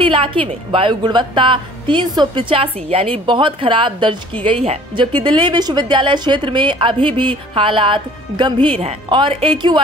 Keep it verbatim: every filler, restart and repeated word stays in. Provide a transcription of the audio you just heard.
इलाके में वायु गुणवत्ता तीन सौ पिचासी यानी बहुत खराब दर्ज की गई है, जबकि दिल्ली विश्वविद्यालय क्षेत्र में अभी भी हालात गंभीर हैं और ए क्यू।